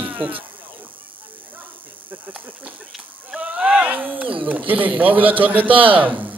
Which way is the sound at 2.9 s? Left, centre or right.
Centre.